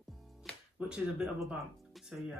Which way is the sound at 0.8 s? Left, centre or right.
Centre.